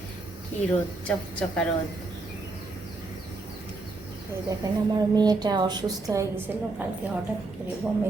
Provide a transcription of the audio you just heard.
কি রোদ, চকচকা রোদ। এই দেখেন আমার মেয়েটা অসুস্থ হয়ে গেছিলো কালকে, হঠাৎ করে বমি।